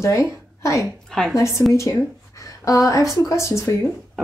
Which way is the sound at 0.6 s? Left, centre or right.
Left.